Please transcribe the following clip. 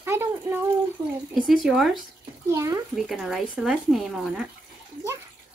I don't know who it is. Is this yours? Yeah. We're gonna write Celeste's name on it. Yeah.